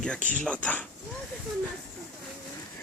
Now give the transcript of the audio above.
Jakiś lata.